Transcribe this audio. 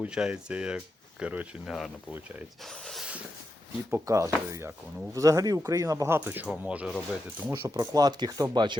Виходить, як, коротше, негарно виходить. І показую, як воно. Взагалі Україна багато чого може робити, тому що прокладки, хто бачив.